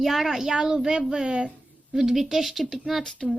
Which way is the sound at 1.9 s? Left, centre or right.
Centre.